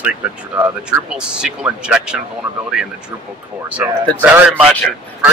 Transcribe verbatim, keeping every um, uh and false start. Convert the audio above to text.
Week, the, uh, the Drupal S Q L injection vulnerability in the Drupal core. So Yeah. very much, very